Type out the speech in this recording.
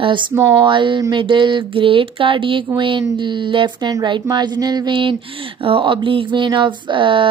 Small, middle, great cardiac vein, left and right marginal vein, oblique vein of